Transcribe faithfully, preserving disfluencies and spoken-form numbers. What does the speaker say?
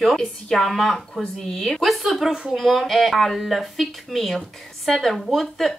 E si chiama così. Questo profumo è al Thick Milk, Cedarwood.